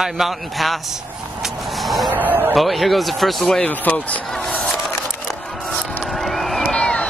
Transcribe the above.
Mountain Pass. Oh, here goes the first wave of folks.